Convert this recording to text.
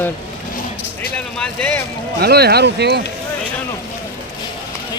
હાલો, સારું છે.